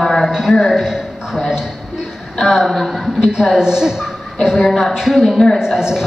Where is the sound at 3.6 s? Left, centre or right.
Centre.